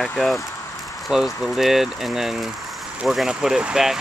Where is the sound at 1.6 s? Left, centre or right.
Centre.